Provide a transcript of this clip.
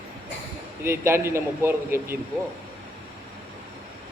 இதை தாண்டி நம்ம போகிறதுக்கு எப்படி இருக்கும்?